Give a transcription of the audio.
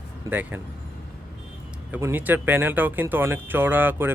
দেখেন, এবং নিচের প্যানেলটাও কিন্তু অনেক চওড়া করে।